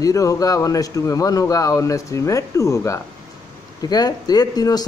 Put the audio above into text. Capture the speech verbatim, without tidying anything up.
Zero होगा, one S to में one होगा और one S three में टू होगा। ठीक है, तो ये तीनों।